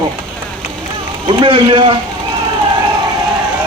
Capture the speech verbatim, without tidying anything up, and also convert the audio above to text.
உண்மையா இல்லையா?